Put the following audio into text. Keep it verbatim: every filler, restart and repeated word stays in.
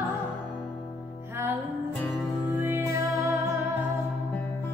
Hallelujah.